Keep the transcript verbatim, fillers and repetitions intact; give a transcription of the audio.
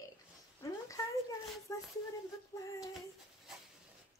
Okay, guys, let's see what it looks like.